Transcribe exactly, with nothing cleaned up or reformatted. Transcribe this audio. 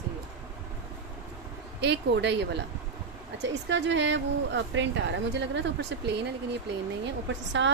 एक कोड है ये वाला। अच्छा, इसका जो है वो प्रिंट आ रहा है, मुझे लग रहा था ऊपर से प्लेन है, लेकिन ये प्लेन नहीं है, ऊपर से सारा।